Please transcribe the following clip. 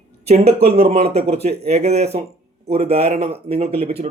ചെണ്ടക്കോൽ നിർമ്മാണത്തെക്കുറിച്ച് ഏകദേശം ഒരു ധാരണ നിങ്ങൾക്ക് ലഭിച്ചിട്ടുണ്ട്.